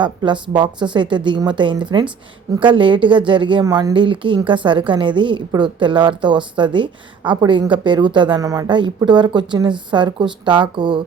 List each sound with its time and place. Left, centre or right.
0.0 s a woman's voice: centre